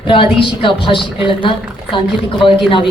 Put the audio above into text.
ಪ್ರಾದೇಶಿಕ ಭಾಷೆಗಳನ್ನ ಸಾಂಕೇತಿಕವಾಗಿ ನಾವು.